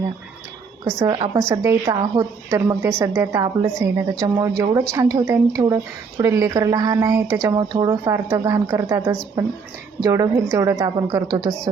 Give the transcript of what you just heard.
कसं आपण सध्या इथं आहोत, तर मग ते सध्या तर आपलंच आहे ना. त्याच्यामुळं जेवढं छान ठेवता येईल तेवढं. थोडे लेकरं लहान आहे, त्याच्यामुळं थोडंफार तर घाण करतातच, पण जेवढं होईल तेवढं तर आपण करतो तसं.